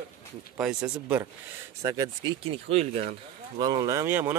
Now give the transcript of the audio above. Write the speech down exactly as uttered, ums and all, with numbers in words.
Pozitsiyasi bir. Sakadiska ikkiniki qo'yilgan. Balonlar ham yomon.